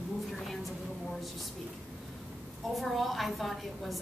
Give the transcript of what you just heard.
Move your hands a little more as you speak. Overall, I thought it was